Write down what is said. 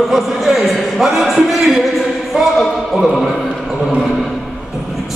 Because it is an intermediate. Hold on a minute. Hold on a minute. Don't mix.